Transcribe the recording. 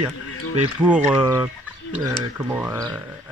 Mais pour